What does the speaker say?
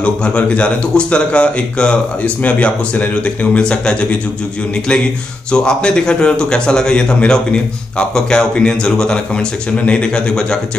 लोग भर भर के जा रहे हैं। तो उस तरह का एक इसमें अभी आपको सिनेरियो देखने को मिल सकता है जब ये जुग जुग जियो निकलेगी। सो आपने देखा ट्रेलर तो कैसा लगा, ये था मेरा ओपिनियन। आपका क्या ओपिनियन जरूर बताना कमेंट सेक्शन में। नहीं देखा तो एक बार जाकर चेक।